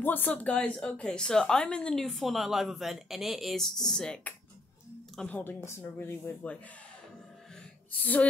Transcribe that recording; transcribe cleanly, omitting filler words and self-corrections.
What's up, guys? Okay, so I'm in the new Fortnite Live event, and it is sick. I'm holding this in a really weird way. So